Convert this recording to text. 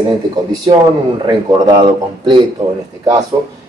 Excelente condición, un reencordado completo en este caso.